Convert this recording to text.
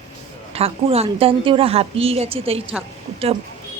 ঠাকুর আনতে আনতে ওরা হাঁপিয়ে গেছে, তাই ঠাকুরটা।